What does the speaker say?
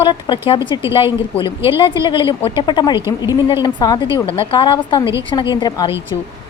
Alert പ്രഖ്യാപിച്ചിട്ടില്ല എങ്കിൽ പോലും എല്ലാ ജില്ലകളിലും ഒറ്റപ്പെട്ട മഴയ്ക്കും ഇടിമിന്നലിനും സാധ്യതയുണ്ടെന്ന് കാലാവസ്ഥാ നിരീക്ഷണ കേന്ദ്രം അറിയിച്ചു.